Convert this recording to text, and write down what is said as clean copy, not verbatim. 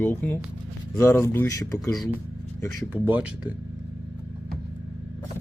Щелкнув. Зараз ближче покажу, якщо побачите.